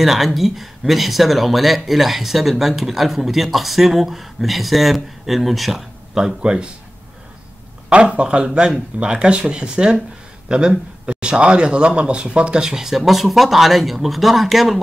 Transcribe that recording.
هنا عندي من حساب العملاء إلى حساب البنك بال 1200، اخصمه من حساب المنشأة. طيب كويس. ارفق البنك مع كشف الحساب، تمام، اشعار يتضمن مصروفات كشف حساب، مصروفات عليا مقدارها كام؟